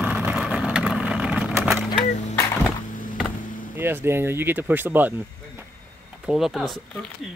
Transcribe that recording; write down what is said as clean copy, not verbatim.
Yes, Daniel, you get to push the button. Pull it up on the...